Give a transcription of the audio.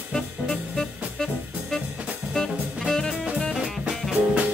(no speech)